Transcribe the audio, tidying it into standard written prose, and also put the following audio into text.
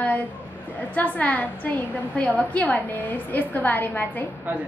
चस्मा चाहिँ एकदम खै अब के भन्ने यसको बारेमा चाहिँ। हजुर।